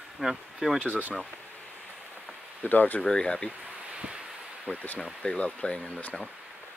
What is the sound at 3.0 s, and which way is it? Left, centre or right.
Speech, left.